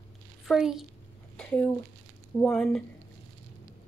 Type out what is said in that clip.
3, 2, 1.